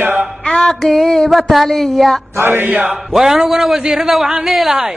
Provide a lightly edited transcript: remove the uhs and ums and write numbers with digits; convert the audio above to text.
Caaqiba taliya. War aniguna wasiirrada waxaan dhihi lahay.